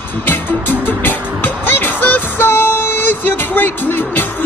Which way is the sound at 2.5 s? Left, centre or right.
Left.